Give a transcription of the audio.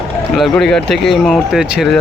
লালকুঠি ঘাট থেকে এই মুহূর্তে ছেড়ে।